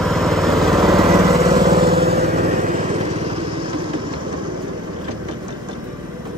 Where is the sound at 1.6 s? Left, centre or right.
Right.